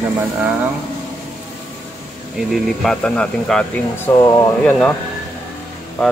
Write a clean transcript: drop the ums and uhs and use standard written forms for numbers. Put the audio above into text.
Naman ang ililipatan natin cutting. So, yun, no?